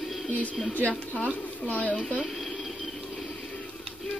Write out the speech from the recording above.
Use my jetpack, fly over.